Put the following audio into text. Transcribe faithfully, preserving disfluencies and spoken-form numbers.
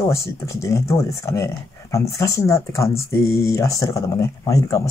動詞と聞いてね、どうですかね。まあ、難しいなって感じていらっしゃる方もね、まあ、いるかも。